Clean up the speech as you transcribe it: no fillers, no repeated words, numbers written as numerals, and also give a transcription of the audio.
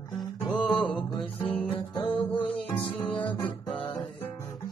Oh, coisinha tão bonitinha do pai.